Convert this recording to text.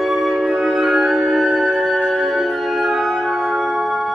(no speech)